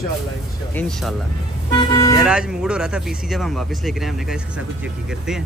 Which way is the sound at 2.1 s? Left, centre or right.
Centre.